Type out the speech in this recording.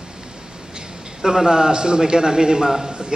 Θέλω να στείλουμε και ένα μήνυμα.